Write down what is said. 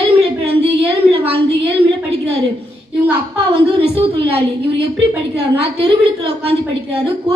ஏழ்மையில பிறந்து ஏழ்மையில வாழ்ந்து ஏழ்மையில படிக்கிறாரு. இவங்க அப்பா வந்து ஒரு நெசவு தொழிலாளி. இவர் எப்படி படிக்கிறாருன்னா தெருவிளக்குல உட்காந்து படிக்கிறாரு.